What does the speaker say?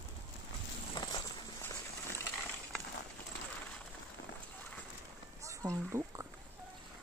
Фундук.